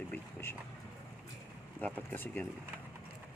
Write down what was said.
Activate ko siya. Dapat kasi ganyan.